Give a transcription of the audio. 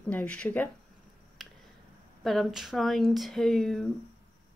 No sugar. But I'm trying to